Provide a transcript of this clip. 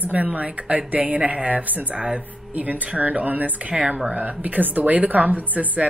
It's been like a day and a half since I've even turned on this camera because the way the conference is set